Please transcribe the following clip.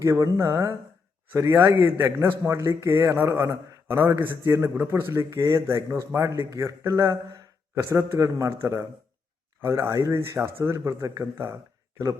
ಆರೋಗ್ಯವನ್ನು ಸರಿಯಾಗಿ ಡಯಾಗ್ನೋಸ್ ಮಾಡಲಿಕ್ಕೆ, ಅನಾರೋಗ್ಯ ಸ್ಥಿತಿಯನ್ನು ಗುಣಪಡಿಸಲಿಕ್ಕೆ, ಡಯಾಗ್ನೋಸ್ ಮಾಡಲಿಕ್ಕೆ ಎಷ್ಟೆಲ್ಲ ಕಸರತ್ತುಗಳನ್ನು ಮಾಡ್ತಾರೆ. ಆದರೆ ಆಯುರ್ವೇದ ಶಾಸ್ತ್ರದಲ್ಲಿ ಬರ್ತಕ್ಕಂಥ ಕೆಲವು.